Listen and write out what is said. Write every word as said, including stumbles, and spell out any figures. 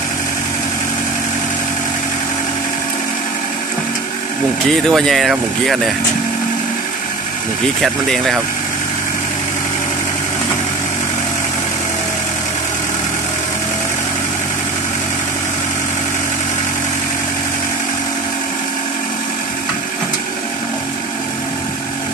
บุงกี้ถือว่าใหญ่นะครับบุงกี้กันเนี่ย บุงกี้แคทมันเองเลยครับ